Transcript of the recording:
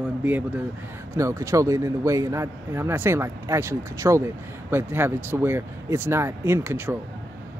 And be able to, you know, control it in the way. And I'm not saying like actually control it, but have it to where it's not in control.